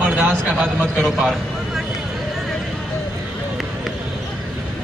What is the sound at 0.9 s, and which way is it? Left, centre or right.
Speech, centre.